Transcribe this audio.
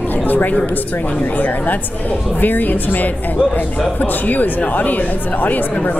It's right here whispering in your ear, and that's very intimate and puts you as an audience member.